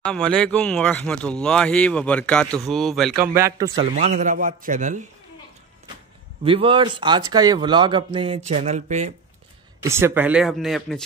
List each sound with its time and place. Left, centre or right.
0.0 s speech: centre
3.3 s a man's voice: centre; by 5.0 s right
6.4 s a man's voice: centre
9.8 s speech: centre